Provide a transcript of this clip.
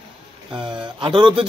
18তে।